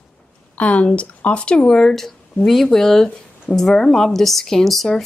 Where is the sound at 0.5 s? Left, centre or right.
Left.